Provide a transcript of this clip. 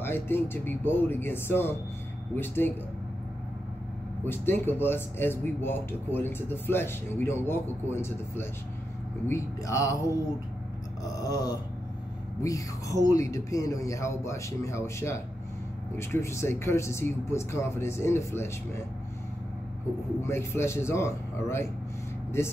I think to be bold against some which think of us as we walked according to the flesh, and we don't walk according to the flesh. We wholly depend on Yahweh Ba'ashem Yahawashi. The scriptures say, cursed is he who puts confidence in the flesh, man. Who makes flesh his arm, all right? This